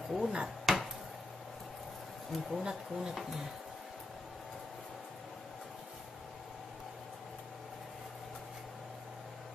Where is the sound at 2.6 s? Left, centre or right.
Centre.